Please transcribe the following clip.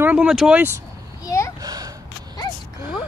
You want to play my toys? Yeah. That's cool.